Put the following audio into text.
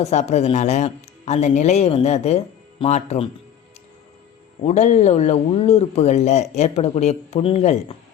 சாப்பிட்றதுனால அந்த நிலையை வந்து அது மாற்றும். உடலில் உள்ள உள்ளுறுப்புகளில் ஏற்படக்கூடிய புண்கள்.